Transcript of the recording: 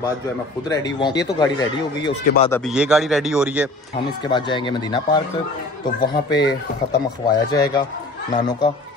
बाद जो है मैं खुद रेडी हुआ हूँ। ये तो गाड़ी रेडी हो गई है, उसके बाद अभी ये गाड़ी रेडी हो रही है। हम इसके बाद जाएंगे मदीना पार्क, तो वहाँ पे ख़त्म अखवाया जाएगा नानों का।